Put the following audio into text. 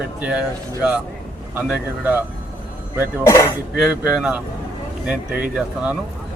చేయాల్సిందిగా అందరికీ కూడా ప్రతి ఒక్కరికి పేరు పేరున నేను తెలియజేస్తున్నాను.